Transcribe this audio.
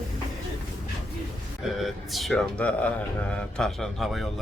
Evet, şu anda Tahran Hava Yolları.